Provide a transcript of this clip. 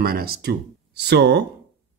Minus 2. So